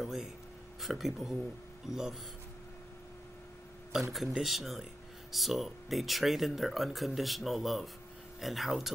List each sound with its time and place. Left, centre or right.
0.0 s a man's voice: centre
3.9 s speech: centre